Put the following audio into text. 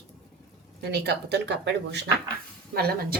నేను ఈ కప్పుతో కప్పెడు పోసిన, మళ్ళీ మంచిగా.